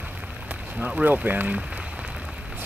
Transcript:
It's not real fanning.